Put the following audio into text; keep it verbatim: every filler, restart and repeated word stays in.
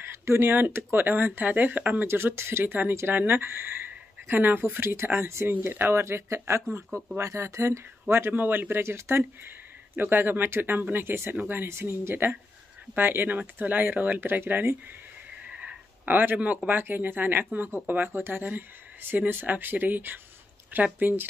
Duniyaan xiqqoodha waan taateef amma jirrutti firii taanii jiraanna. Kanaafuu firii ta'an isiniin jedha. Warri akkuma koo qubaa taatan, warri immoo wal bira jirtan, dhugaa gammachuudhaan buna keessan dhugaan isiniin jedha. Baay'ee namatti tolaa yeroo wal bira jiranii. Warri immoo qubaa keenya taane, akkuma koo qubaa koo taatan, isinis abshirii, rabbiin jira.